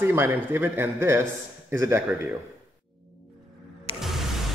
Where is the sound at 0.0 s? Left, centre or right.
Right.